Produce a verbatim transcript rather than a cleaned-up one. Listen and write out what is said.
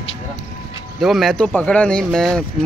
देखो मैं तो पकड़ा नहीं, मैं।